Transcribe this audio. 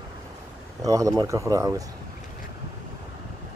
واحدة ماركة أخرى عاود.